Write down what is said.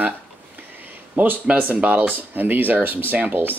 Most medicine bottles, and these are some samples.